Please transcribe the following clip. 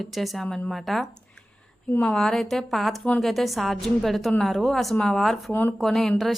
వచ్చేసామన్నమాట. ఇంక మా వారైతే పాత ఫోన్కి అయితే ఛార్జింగ్ పెడుతున్నారు. అసలు మా వారు ఫోన్ కొనే ఇంట్రెస్ట్.